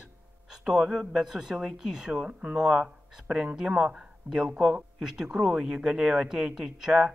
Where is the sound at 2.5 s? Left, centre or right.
Centre.